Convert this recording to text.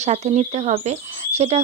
সাথে নিতে হবে, সেটা।